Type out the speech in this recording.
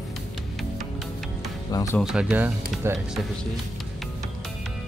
Langsung saja kita eksekusi.